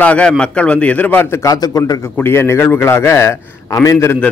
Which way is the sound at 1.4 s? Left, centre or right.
Left.